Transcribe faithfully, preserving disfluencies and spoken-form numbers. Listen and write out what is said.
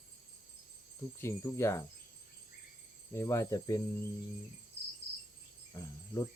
ทุกสิ่งทุกอย่าง ไม่ว่าจะเป็น รถ